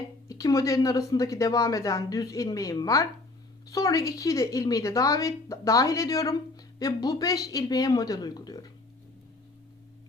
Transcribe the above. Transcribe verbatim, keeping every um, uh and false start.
İki modelin arasındaki devam eden düz ilmeğim var. Sonra iki de ilmeği de davet, dahil ediyorum ve bu beş ilmeğe model uyguluyorum.